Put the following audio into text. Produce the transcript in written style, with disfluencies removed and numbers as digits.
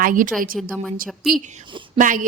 Maggi try చేద్దామని చెప్పి Maggi.